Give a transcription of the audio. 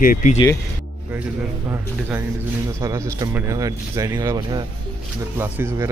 APJ। Guys, इधर designing designing का सारा सिस्टम बनया हुआ, डिजाइनिंग वाला बनया हुआ। इधर क्लासेस वगैरह।